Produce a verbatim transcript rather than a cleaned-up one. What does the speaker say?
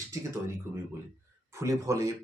সৃষ্টিকে তৈরি করবে বলে, ফুলে ফলে।